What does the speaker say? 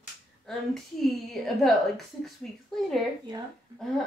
T about like 6 weeks later. Yeah.